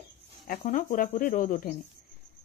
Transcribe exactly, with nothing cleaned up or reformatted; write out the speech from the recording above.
এখনও পুরাপুরি রোদ ওঠেনি।